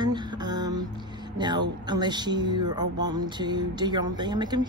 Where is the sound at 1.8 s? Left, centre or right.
Centre.